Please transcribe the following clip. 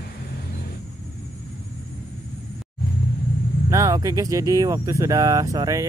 Nah, oke guys, jadi waktu sudah sore.